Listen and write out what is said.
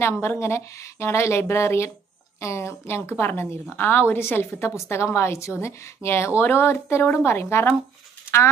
Number ഇങ്ങനെ ഞങ്ങളുടെ librarian ഞങ്ങൾക്ക് പറഞ്ഞു തന്നിരുന്നു. ആ ഒരു ഷെൽഫത്തെ പുസ്തകം വായിച്ചു എന്ന് ഓരോരുത്തരോടും പറയും. കാരണം.